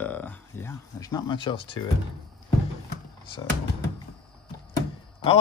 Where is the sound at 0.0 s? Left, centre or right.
Centre.